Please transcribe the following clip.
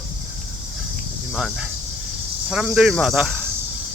하지만 사람들마다.